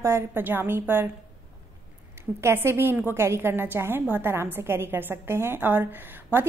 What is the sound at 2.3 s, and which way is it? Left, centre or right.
A woman's voice, right.